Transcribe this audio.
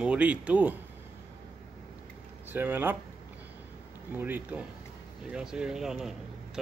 Mojito. 7 Up. Mojito. Vi kan se hur den är.